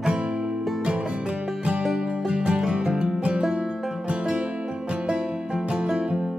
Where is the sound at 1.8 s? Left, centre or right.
Centre.